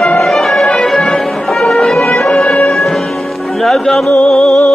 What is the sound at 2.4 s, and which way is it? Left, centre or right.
Music, left.